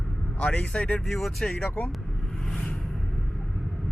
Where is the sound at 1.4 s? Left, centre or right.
Left.